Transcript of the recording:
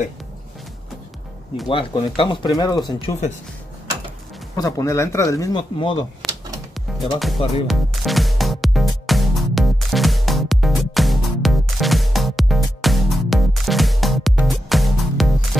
Igual, conectamos primero los enchufes. Vamos a ponerla, entra del mismo modo, de abajo para arriba.